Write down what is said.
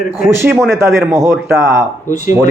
খুশি মনে তাদের মোহরটা খুশি।